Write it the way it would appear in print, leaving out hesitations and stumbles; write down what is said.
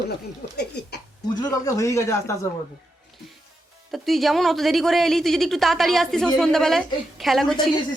খুচরো কালকে হয়ে গেছে আস্তে আস্তে পথে। তা তুই যেমন অত দেরি করে এলি, তুই যদি একটু তাড়াতাড়ি আসতিস, ও সন্ধ্যাবেলায় খেলা করছিলি।